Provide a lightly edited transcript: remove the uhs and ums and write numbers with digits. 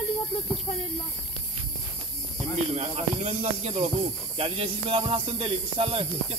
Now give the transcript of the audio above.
Μιλούμε, αφήνουμε να συγκεντρωθούν. Γιατί και εσείς μετά που να είστε τελικούς σε άλλα παιχνίδια.